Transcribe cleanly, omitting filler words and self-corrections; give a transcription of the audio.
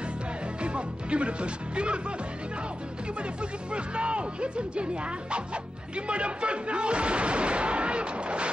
Hey, Mom, give me the purse. Give me the purse now. Give me the freaking purse now. Hit him, Junior. Give me the purse now.